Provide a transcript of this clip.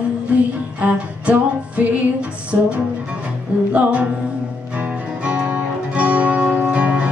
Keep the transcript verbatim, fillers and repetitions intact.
I don't feel so alone.